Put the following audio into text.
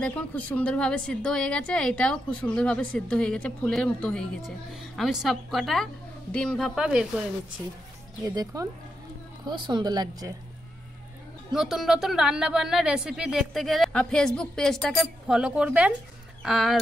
দেখুন খুব সুন্দরভাবে সিদ্ধ হয়ে গেছে, এটাও খুব সুন্দরভাবে সিদ্ধ হয়ে গেছে, ফুলের মতো হয়ে গেছে। আমি সব কটা ডিম ভাপা বের করে নিচ্ছি। এ দেখুন খুব সুন্দর লাগছে। নতুন নতুন রান্না বান্নার রেসিপি দেখতে গেলে ফেসবুক পেজটাকে ফলো করবেন আর।